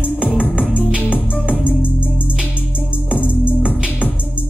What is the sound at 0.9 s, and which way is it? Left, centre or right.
Music, right.